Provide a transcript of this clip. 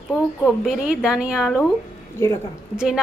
ఉప్పు, కొబ్బరి, ధనియాలు, జీలకర్ర.